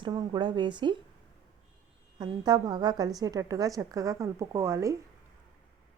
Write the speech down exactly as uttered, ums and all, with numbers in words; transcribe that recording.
మిశ్రమం కూడా వేసి అంతా బాగా కలిసేటట్టుగా చక్కగా కలుపుకోవాలి.